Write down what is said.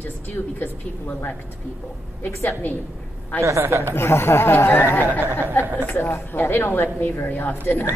Just do because people elect people, except me. I just get appointed. So, yeah, they don't elect me very often.